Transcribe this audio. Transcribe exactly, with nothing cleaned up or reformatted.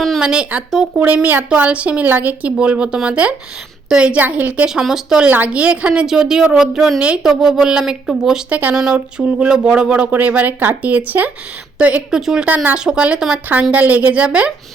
মানে এত কুড়েমি, এত আলসেমি লাগে, কি বলবো তোমাদের। তো এই যে আহিলকে সমস্ত লাগিয়ে, এখানে যদিও রৌদ্র নেই তবুও বললাম একটু বসতে, কেননা ওর চুলগুলো বড় বড় করে এবারে কাটিয়েছে, তো একটু চুলটা না শোকালে তোমার ঠান্ডা লেগে যাবে।